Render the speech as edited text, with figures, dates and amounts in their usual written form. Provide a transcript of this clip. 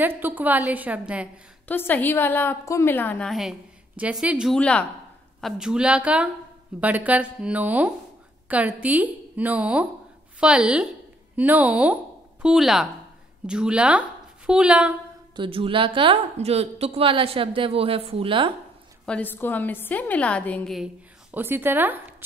तुक वाले शब्द हैं तो सही वाला आपको मिलाना है। जैसे झूला, अब झूला का बढ़कर नो, करती नो, फल नो, फूला, झूला फूला। तो झूला का जो तुक वाला शब्द है वो है फूला और इसको हम इससे मिला देंगे। उसी तरह।